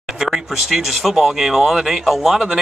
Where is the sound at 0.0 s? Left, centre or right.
Centre.